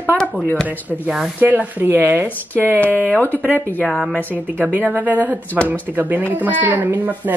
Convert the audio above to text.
Πάρα πολύ ωραίες, παιδιά, και ελαφριές και ό,τι πρέπει για μέσα για την καμπίνα. Βέβαια δεν θα τις βάλουμε στην καμπίνα γιατί μας στείλανε μήνυμα από την